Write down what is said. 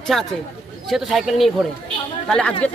ইচ্ছা আছে, সে তো সাইকেল নিয়ে ঘোরে। তাহলে আজকে।